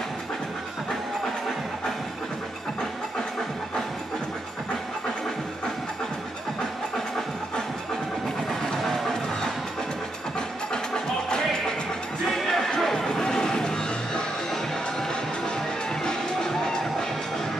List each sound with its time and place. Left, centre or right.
8.5 s music: centre
11.2 s music: left